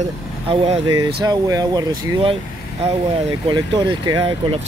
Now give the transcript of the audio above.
Agua de desagüe, agua residual, agua de colectores que ha colapsado.